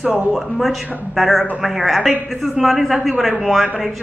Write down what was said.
So much better about my hair. Like, this is not exactly what I want, but I